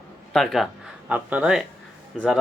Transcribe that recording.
টাকা। আপনারা যারা।